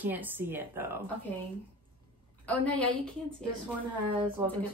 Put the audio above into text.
Can't see it though. Okay. Oh no, yeah, you can't see it. This one has Welcome to